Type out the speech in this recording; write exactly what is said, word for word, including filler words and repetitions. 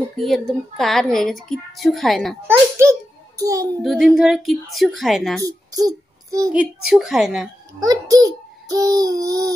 শুকিয়ে একদম কার হয়ে গেছে, কিচ্ছু খায় না, দুদিন ধরে কিচ্ছু খায় না, কিচ্ছু খায় না।